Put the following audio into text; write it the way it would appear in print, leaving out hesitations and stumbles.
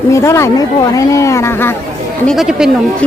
มีเท่าไหร่ไม่พอแน่ๆนะคะ อันนี้ก็จะเป็นขนมจี